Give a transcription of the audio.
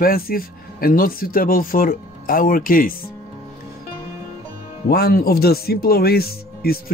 Expensive and not suitable for our case. One of the simpler ways is